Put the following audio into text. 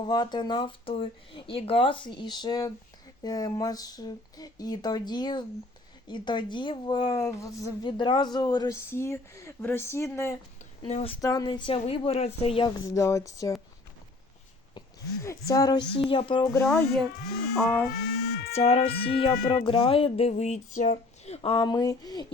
Нафту і газ, і ще і тоді відразу в Росії не останеться вибору, це як здаться. Ця Росія програє, а ця Росія програє, дивіться, а ми.